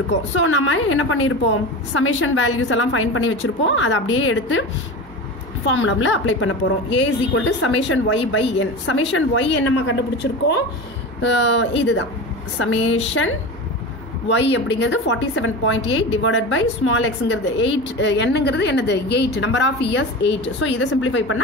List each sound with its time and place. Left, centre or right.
0.4 s a woman's voice: left
5.7 s a woman's voice: left